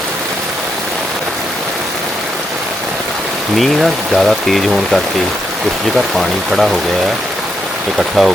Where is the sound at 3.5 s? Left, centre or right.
Centre.